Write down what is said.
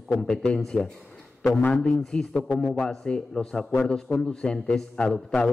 Competencia, tomando, insisto, como base los acuerdos conducentes adoptados.